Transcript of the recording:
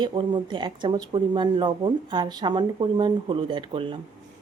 ওর মধ্যে 1 চামচ পরিমাণ লবণ আর সামান্য পরিমাণ হলুদ অ্যাড করলাম।